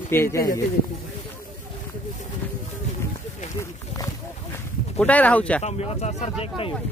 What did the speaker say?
कुठं आहे राहूच्या?